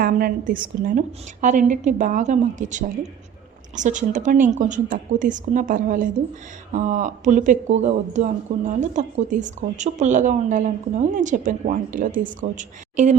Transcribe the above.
Tamarind తీసుకున్నాను. ఆ రెండింటిని బాగా మగ్గించాలి. సో చింతపండు ఇంకొంచెం తక్కువ తీసుకున్నా పర్వాలేదు, పులుపు ఎక్కువగా వద్దు అనుకున్న వాళ్ళు తక్కువ తీసుకోవచ్చు, పుల్లగా ఉండాలనుకున్న వాళ్ళు నేను చెప్పిన క్వాంటిటీలో తీసుకోవచ్చు. ఇది.